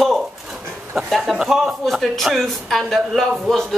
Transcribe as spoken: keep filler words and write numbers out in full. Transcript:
Taught that the path was the truth and that love was the